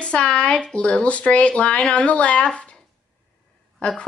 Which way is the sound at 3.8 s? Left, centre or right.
Left.